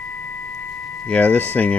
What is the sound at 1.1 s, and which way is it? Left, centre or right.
Speech, left.